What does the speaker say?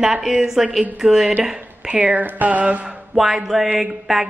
That is like a good pair of wide leg baggy